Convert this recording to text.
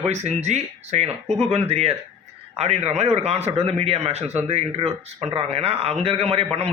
போய் செஞ்சு செய்யணும். குக்குக்கு வந்து தெரியாது அப்படின்ற மாதிரி ஒரு கான்செப்ட் வந்து மீடியா மேஷன்ஸ் வந்து இன்ட்ரடியூஸ் பண்ணுறாங்க. ஏன்னா அங்கே இருக்க மாதிரியே பண்ண.